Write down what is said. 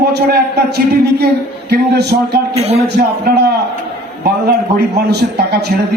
বছরে একটা চিঠি লিখে কেন্দ্রের সরকারকে বলেছে, আপনারা বাংলার গরিব মানুষের টাকা ছেড়ে দিন।